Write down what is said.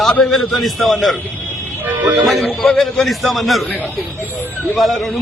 50,000తో ఇస్తామన్నారు, కొంతమంది 30,000తో ఇస్తామన్నారు. ఇవాళ 2.